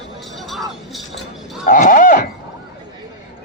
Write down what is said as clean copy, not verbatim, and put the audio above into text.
ఆహా!